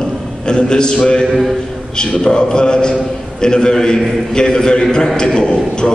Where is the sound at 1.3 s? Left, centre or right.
Centre.